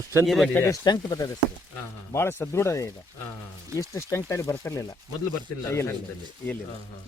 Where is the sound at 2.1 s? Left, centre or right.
Left.